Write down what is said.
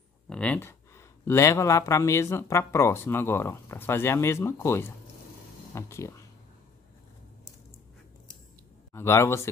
Tá vendo? Leva lá pra próxima agora, ó, pra fazer a mesma coisa. Aqui, ó. Agora você